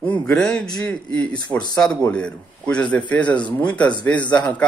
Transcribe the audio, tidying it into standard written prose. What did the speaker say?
Um grande e esforçado goleiro, cujas defesas muitas vezes arrancaram